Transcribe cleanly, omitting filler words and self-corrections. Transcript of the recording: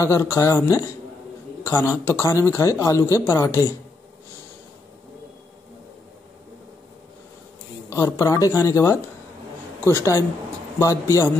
कर खाया हमने खाना। तो खाने में खाए आलू के पराठे, और पराठे खाने के बाद कुछ टाइम बाद पिया हमने।